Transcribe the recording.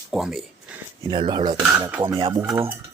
કોમે. એટલે લહડો, તમારે કોમે આબુ હો.